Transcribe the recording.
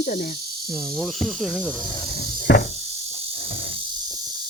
전에. 응, 물쓸 수 있는 거다.